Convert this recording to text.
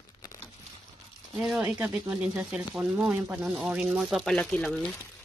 Pero ikabit mo din sa cellphone mo, yung panonoorin mo, ipapalaki lang niya.